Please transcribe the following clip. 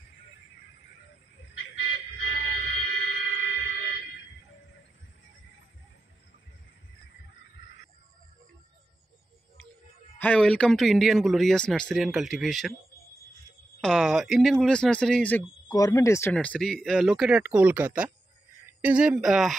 Hi, welcome to Indian Glorious Nursery and Cultivation. Indian Glorious Nursery is a government registered nursery located at Kolkata. Is a